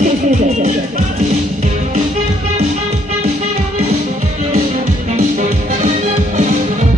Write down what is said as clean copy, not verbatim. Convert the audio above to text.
谢谢。